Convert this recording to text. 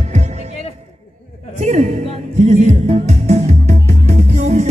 Sige na. Sige, sige.